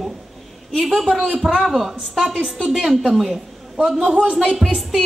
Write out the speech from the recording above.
І вибороли право стати студентами одного з найпрестижніших.